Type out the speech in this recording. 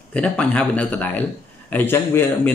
ឃើញទេបញ្ហាវានៅដដែលហើយអញ្ចឹងវាមាន។